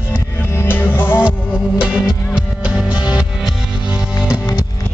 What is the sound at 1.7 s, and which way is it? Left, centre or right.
Music, centre.